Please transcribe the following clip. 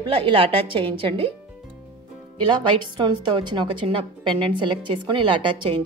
ఇలా అటాచ్ చేయించండి. ఇలా వైట్ స్టోన్స్తో వచ్చిన ఒక చిన్న పెండెంట్ సెలెక్ట్ చేసుకొని ఇలా అటాచ్ చేయించండి.